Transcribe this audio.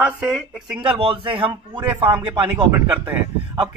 से एक single wall से हम पूरे फार्म के पानी को ऑपरेट करते हैं। अब।